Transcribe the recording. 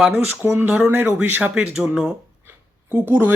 মানুষ কোন ধরনের অভিশাপের জন্য কুকুর হয়ে